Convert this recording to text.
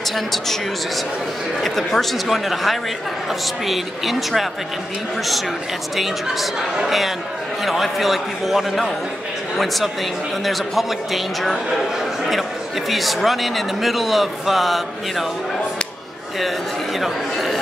Tend to choose is if the person's going at a high rate of speed in traffic and being pursued, it's dangerous. And I feel like people want to know when there's a public danger. If he's running in the middle of